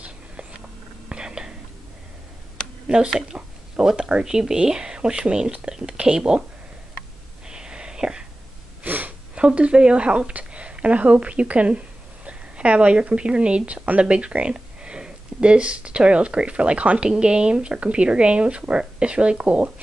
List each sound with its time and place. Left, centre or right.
1.0 s whispering: right
3.1 s speech: centre
7.4 s whispering: right
8.8 s a sound: right
9.3 s a woman's voice: right